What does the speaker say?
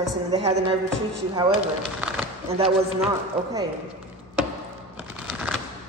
Person, and they had the nerve to treat you however, and that was not okay.